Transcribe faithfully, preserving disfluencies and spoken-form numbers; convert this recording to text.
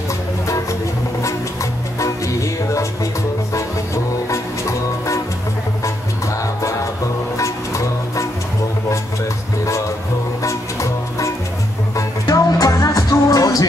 You hear the people sing, boom, boom, ba, ba, boom, boom, boom, boom, festival, boom, boom.